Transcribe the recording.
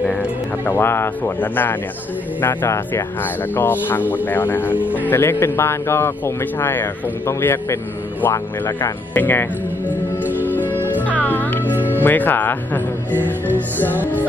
นะครับแต่ว่าส่วนด้านหน้าเนี่ยน่าจะเสียหายแล้วก็พังหมดแล้วนะฮะจะเรียกเป็นบ้านก็คงไม่ใช่อ่ะคงต้องเรียกเป็นวังเลยละกันเป็นไง เมื่อยขา